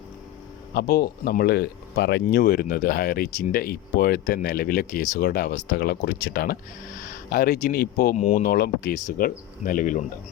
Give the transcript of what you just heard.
അപ്പോൾ നമ്മൾ പറഞ്ഞു വരുന്നത് ഹൈറിച്ചിന്റെ ഇപ്പോഴത്തെ നിലവിലെ കേസുകളുടെ അവസ്ഥകളെ കുറിച്ചിട്ടാണ്. ഹൈറിച്ചിന് ഇപ്പോൾ 3ഓളം കേസുകൾ നിലവിലുണ്ട്.